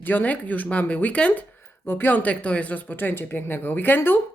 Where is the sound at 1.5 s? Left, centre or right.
Left.